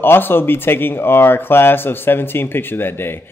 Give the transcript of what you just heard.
Also be taking our class of 17 picture that day.